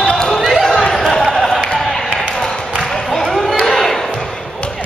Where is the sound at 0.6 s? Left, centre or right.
Centre.